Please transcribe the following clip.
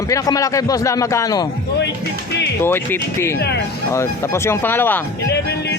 Ang pinakamalaki, boss, na magkano? 2850. 2850. Oh, tapos yung pangalawa? 11.